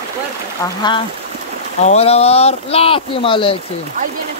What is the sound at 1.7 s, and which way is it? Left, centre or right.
Speech, centre.